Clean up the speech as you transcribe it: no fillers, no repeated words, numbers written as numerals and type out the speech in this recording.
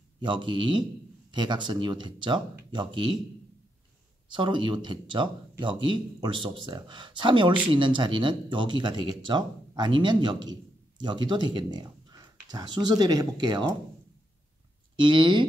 여기 대각선 이웃했죠? 여기 서로 이웃했죠? 여기 올 수 없어요. 3이 올 수 있는 자리는 여기가 되겠죠? 아니면 여기, 여기도 되겠네요. 자, 순서대로 해볼게요. 1,